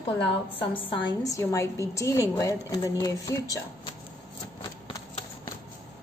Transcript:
Pull out some signs you might be dealing with in the near future.